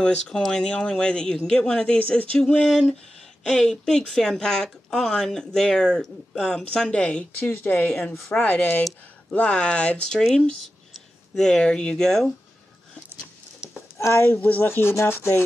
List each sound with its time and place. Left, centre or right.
0.0 s speech: centre
2.3 s speech: centre
13.6 s a sound: centre
13.9 s speech: left